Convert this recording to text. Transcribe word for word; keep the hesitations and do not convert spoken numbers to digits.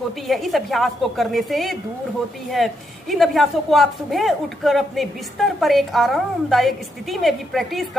होती है, इस अभ्यास को करने से दूर होती है। इन अभ्यासों को आप सुबह उठकर अपने बिस्तर पर एक आरामदायक स्थिति में भी प्रैक्टिस।